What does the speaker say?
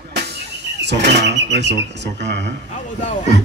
Coka haha, we coka, coka haha.